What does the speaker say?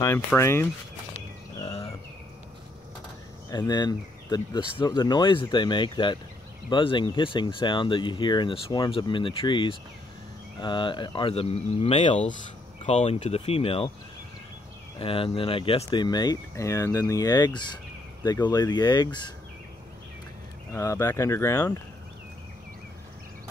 Time frame. And then the noise that they make, that buzzing, hissing sound that you hear in the swarms of them in the trees, are the males calling to the female. And then I guess they mate, and then the eggs, they go lay the eggs back underground.